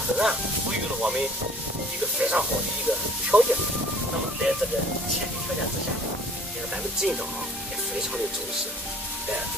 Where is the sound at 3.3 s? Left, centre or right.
Right.